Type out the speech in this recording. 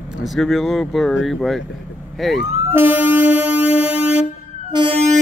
It's gonna be a little blurry, but hey.